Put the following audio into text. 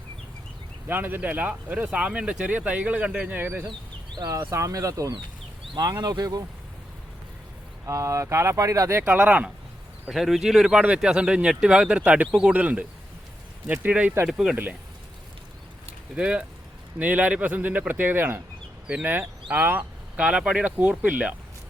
ഇതാണ് ഇതിന്റെ ഇല. ഒരു സാമ്യമുണ്ട്. ചെറിയ തൈകൾ കണ്ടു കഴിഞ്ഞാൽ ഏകദേശം സാമ്യത തോന്നും. മാങ്ങ നോക്കി നോക്കൂ, കാലാപ്പാടിയുടെ അതേ കളറാണ്. പക്ഷേ രുചിയിൽ ഒരുപാട് വ്യത്യാസമുണ്ട്. ഞെട്ടി ഭാഗത്തൊരു തടിപ്പ് കൂടുതലുണ്ട്. ഞെട്ടിയുടെ ഈ തടിപ്പ് കണ്ടില്ലേ? ഇത് നീലാരി പസന്തിന്റെ പ്രത്യേകതയാണ്. പിന്നെ ആ കാലാപ്പാടിയുടെ കൂർപ്പില്ല.